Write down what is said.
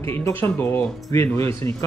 이렇게 인덕션도 위에 놓여 있으니까.